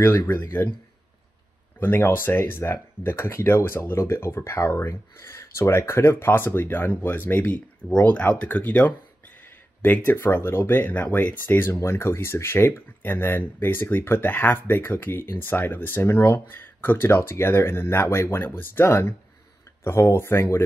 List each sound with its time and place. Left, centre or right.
0.0 s speech: left
1.8 s speech: left